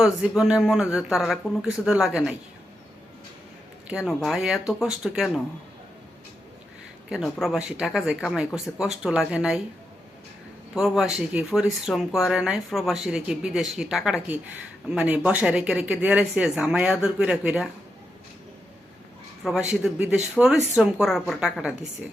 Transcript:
জীবনে মনে হয় তারা কোনো কিছুতে লাগে নাই। কেন ভাই এত কষ্ট কেন? কেন প্রবাসী টাকা যায় কামাই করছে, কষ্ট লাগে নাই? প্রবাসী কি পরিশ্রম করে নাই? প্রবাসীর কি বিদেশ কি টাকাটা কি মানে বসায় রেখে রেখে দিয়ে রাখছে জামাই আদর কইরা কইরা? প্রবাসী তো বিদেশ পরিশ্রম করার পর টাকাটা দিছে।